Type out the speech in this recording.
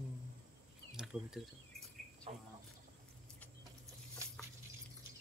60 meter. Cuma.